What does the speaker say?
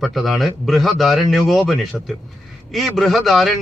പെട്ടതാണ് ബൃഹദാരണ്യകോപനിഷത്ത്. ഈ ബൃഹദാരണ്യ